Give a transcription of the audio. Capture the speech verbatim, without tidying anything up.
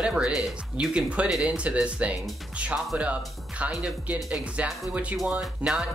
Whatever it is, you can put it into this thing, chop it up, kind of get exactly what you want. Not